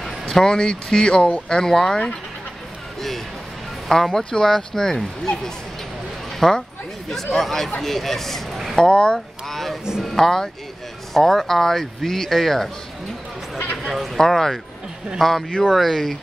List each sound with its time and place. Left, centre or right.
0.0 s music: centre
0.4 s speech: centre
1.6 s speech: centre
3.9 s speech: centre
4.2 s speech: centre
8.7 s speech: left
9.5 s a sound: centre
10.0 s speech: centre
13.8 s speech: centre
14.1 s speech: centre